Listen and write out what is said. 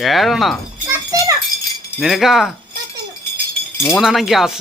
ഏഴെണ്ണോ? നിനക്കാ? മൂന്നെണ്ണം ഗ്യാസ്.